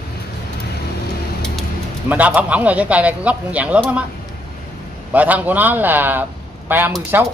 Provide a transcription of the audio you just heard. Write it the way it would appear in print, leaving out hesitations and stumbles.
Mình đo phỏng phỏng rồi chứ cây này có gốc cũng dạng lớn lắm á. Bệ thân của nó là 36.